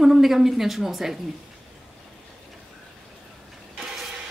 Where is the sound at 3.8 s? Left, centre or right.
Centre.